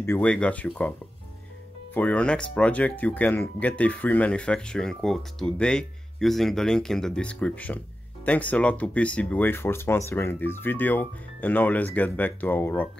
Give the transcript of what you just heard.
PCBWay got you covered. For your next project, you can get a free manufacturing quote today using the link in the description. Thanks a lot to PCBWay for sponsoring this video, and now let's get back to our rocket.